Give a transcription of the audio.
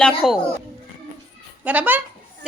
લખો, બરાબર?